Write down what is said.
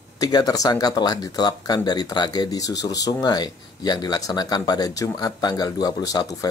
Tiga tersangka telah ditetapkan dari tragedi susur sungai yang dilaksanakan pada Jumat tanggal 21 Februari.